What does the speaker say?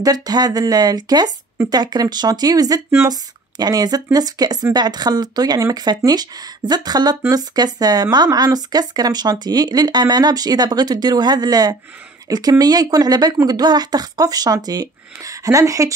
درت هذا الكاس نتاع crème chantilly وزدت نص، يعني زدت نصف كاس من بعد خلطته، يعني ما كفاتنيش، زدت خلطت نص كاس ماء مع نص كاس crème chantilly. للأمانة باش إذا بغيتوا ديروا هذا الكمية يكون على بالكم قدوة راح تخفقوا في الشانتي. هنا نحيت.